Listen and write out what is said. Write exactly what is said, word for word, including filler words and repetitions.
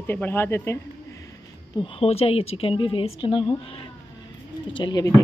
बढ़ा देते हैं तो हो जाए, ये चिकन भी वेस्ट ना हो। तो चलिए अभी।